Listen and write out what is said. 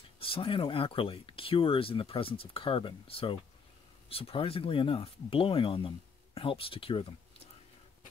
Cyanoacrylate cures in the presence of carbon, so surprisingly enough, blowing on them helps to cure them.